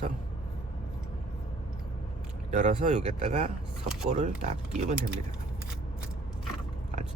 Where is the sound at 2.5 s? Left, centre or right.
Right.